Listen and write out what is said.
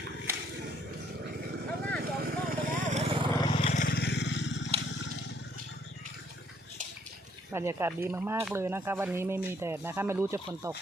บรรยากาศดีมากๆเลยนะคะ วันนี้ไม่มีแดดนะคะ ไม่รู้จะฝนตก